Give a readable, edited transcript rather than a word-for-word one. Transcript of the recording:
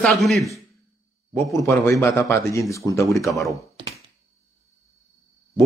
Estados Unidos. Bo purpara pa bin ba ta pati jintis kuntabu di kamaron. Bo